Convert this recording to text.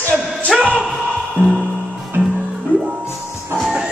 Two!